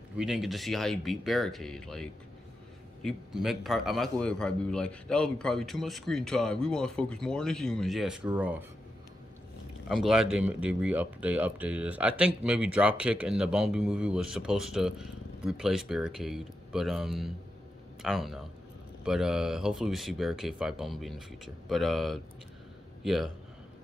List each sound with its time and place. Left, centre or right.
0.2 s speech: centre
9.8 s speech: centre